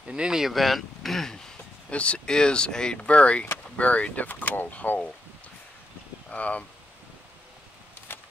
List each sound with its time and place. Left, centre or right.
0.0 s speech: centre
0.5 s speech: centre
1.9 s speech: left
6.3 s speech: left
8.1 s a sound: left